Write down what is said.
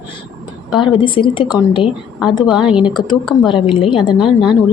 பார்வதி சிரித்து கொண்டே, அதுவா, எனக்கு தூக்கம் வரவில்லை, அதனால் நான்.